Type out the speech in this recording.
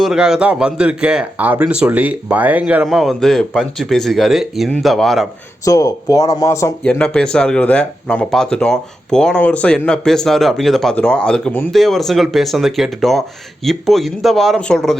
தான் வந்திருக்கேன் அப்படின்னு சொல்லி பயங்கரமாக வந்து பஞ்சு பேசியிருக்காரு இந்த வாரம். ஸோ போன மாதம் என்ன பேசுனாருங்கிறத நம்ம பார்த்துட்டோம், போன வருஷம் என்ன பேசினாரு அப்படிங்கிறத பார்த்துட்டோம், அதுக்கு முந்தைய வருஷங்கள் பேசுனதை கேட்டுட்டோம். இப்போ இந்த வாரம் சொல்கிறது.